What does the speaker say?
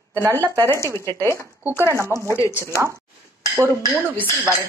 இதை நல்லா பெரட்டி விட்டுட்டு குக்கரை நம்ம மூடி வச்சிடலாம். ஒரு 3 விசில் வரட்டும்.